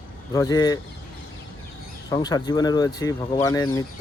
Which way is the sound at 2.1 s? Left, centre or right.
Centre.